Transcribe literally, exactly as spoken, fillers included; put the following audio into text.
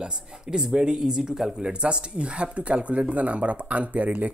It is very easy to calculate. Just you have to calculate the number of unpaired electrons.